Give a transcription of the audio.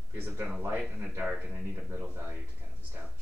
Because I've done a light and a dark, and I need a middle value to kind of establish.